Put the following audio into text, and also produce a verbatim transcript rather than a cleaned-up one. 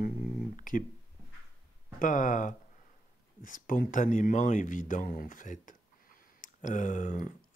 qui est pas spontanément évident en fait. Euh,